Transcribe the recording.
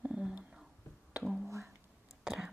1, 2, 3.